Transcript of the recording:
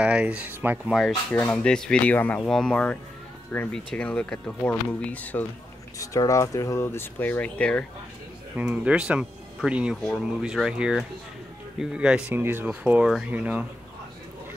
Guys, it's Michael Myers here, and on this video I'm at Walmart. We're gonna be taking a look at the horror movies. So to start off, there's a little display right there, and there's some pretty new horror movies right here. You guys seen these before, you know.